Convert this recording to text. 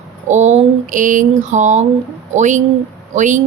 ওং এং হং ঐং ঐং।